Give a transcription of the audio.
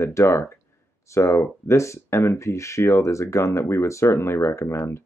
The dark. So this M&P Shield is a gun that we would certainly recommend.